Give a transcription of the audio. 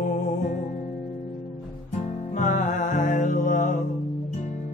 My love.